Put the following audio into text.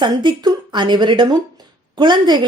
சந்திக்கும் அனைவரிடமும் குழந்தைகள்.